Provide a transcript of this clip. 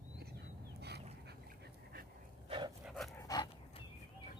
(no speech)